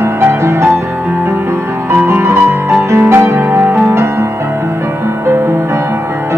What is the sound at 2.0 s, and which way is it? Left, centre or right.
Music, right.